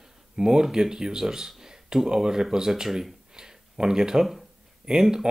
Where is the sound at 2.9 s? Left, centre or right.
Centre.